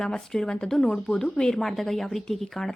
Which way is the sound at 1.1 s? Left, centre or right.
Centre.